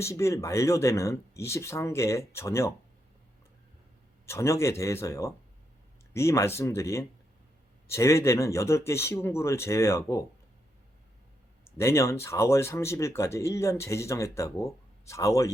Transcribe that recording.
30일 만료되는 23개 전역에 대해서요. 위 말씀드린 제외되는 8개 시군구를 제외하고 내년 4월 30일까지 1년 재지정했다고 4월